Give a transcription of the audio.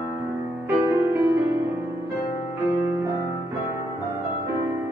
(no speech)